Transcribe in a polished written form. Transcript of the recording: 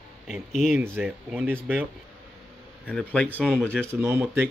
and ends at on this belt. And the plates on them are just a normal thick